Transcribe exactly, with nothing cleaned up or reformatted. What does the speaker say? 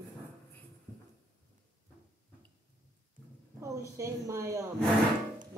Probably save my um.